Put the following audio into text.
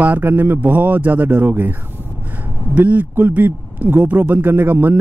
पार करने में बहुत ज़्यादा डरोगे, बिल्कुल भी गोप्रो बंद करने का मन।